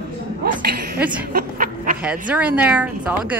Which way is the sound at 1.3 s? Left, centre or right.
Right.